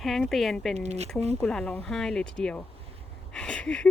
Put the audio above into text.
แห้งเตียนเป็นทุ่งกุลาร้องไห้เลยทีเดียว